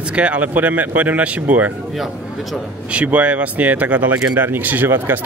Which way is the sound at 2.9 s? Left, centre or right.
Centre.